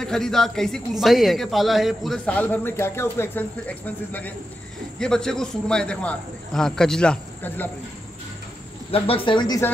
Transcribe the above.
खरीदा, कैसी कुर्बानी के पाला है, पूरे साल भर में क्या क्या उसको एक्सपेंसेस लगे। ये बच्चे को सुरमा है, देखो आँख पे। हाँ, कजला। कजला प्रिंट। लगभग 77।